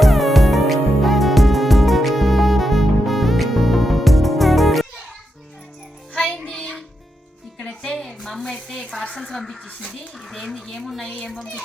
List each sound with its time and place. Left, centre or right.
0.0 s music: centre
6.1 s music: centre
7.8 s a sound: centre
9.3 s speech: centre
11.0 s speech: centre